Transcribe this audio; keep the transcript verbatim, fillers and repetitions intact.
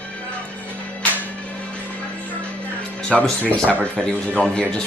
So that was three separate videos I done here just.